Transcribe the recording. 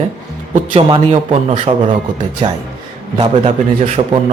উচ্চমানীয় পণ্য সরবরাহ করতে চাই। ধাপে ধাপে নিজস্ব পণ্য।